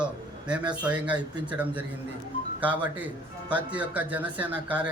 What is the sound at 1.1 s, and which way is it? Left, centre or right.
Speech, centre.